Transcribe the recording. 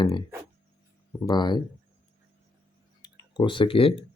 A by cosec A.